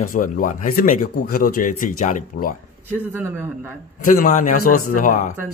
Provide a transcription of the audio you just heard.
说很乱，还是每个顾客都觉得自己家里不乱？其实真的没有很乱。真的吗？你要说实话。真。